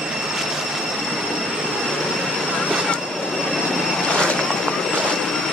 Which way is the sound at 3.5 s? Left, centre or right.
Centre.